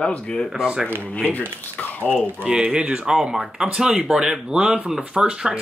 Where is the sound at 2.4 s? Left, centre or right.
Centre.